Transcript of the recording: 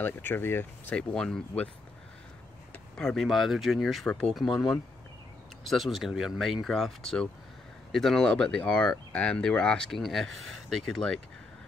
Like a trivia type one with, pardon me, my other juniors for a Pokemon one. So this one's going to be on Minecraft. So they've done a little bit of the art, and they were asking if they could like